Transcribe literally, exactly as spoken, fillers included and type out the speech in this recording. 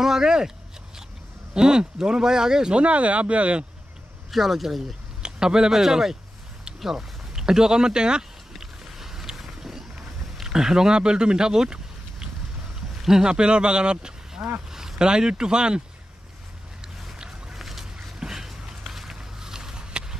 दोनों आ गए? दोनों भाई आ गए? दोनों आ गए, आप भी आ गए। चलो चलेंगे। আপেল আপেল अच्छा भाई चलो। এইটো অকণমান টেঙা, ৰঙা আপেলটো মিঠা বহুত। আপেলৰ বাগানত ৰাইড উইথ তুফান।